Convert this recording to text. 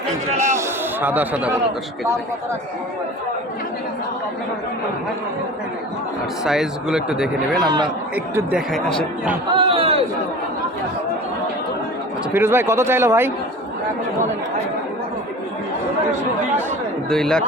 সাদা সাদা বলতে দর্শক, এই যে দেখেন। আর সাইজগুলো একটু দেখে নেবেন, আমরা একটু দেখাই আসে। আচ্ছা ফিরোজ ভাই, কত চাইলো ভাই? 2 লাখ।